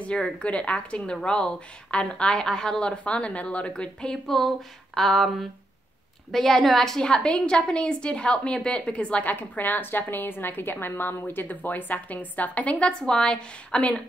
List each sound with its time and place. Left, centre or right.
0.0 s a woman's voice: left
4.3 s a sound: centre
6.3 s a woman's voice: centre; by 9.3 s left
9.3 s a woman's voice: left